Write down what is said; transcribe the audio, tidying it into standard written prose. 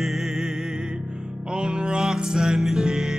On rocks and hills.